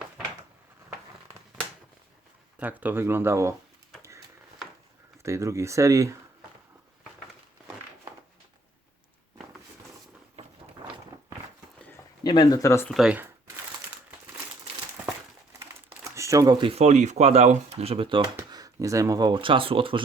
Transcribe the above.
Tak to wyglądało w tej drugiej serii. Nie będę teraz tutaj ściągał tej folii i wkładał, żeby to nie zajmowało czasu.